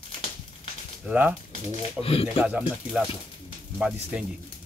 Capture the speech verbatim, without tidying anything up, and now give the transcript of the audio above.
La, ou jwenn nèg a zam nan ki la tou. M pa distenge.